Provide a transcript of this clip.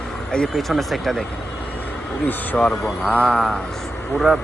এই যে পেছনের সাইডটা দেখেন, খুবই সর্বনাশ, পুরা।